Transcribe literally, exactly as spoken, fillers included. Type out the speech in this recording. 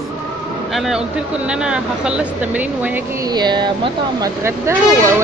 أنا قلت لكم ان أنا هخلص التمرين وهاجي مطعم اتغدى.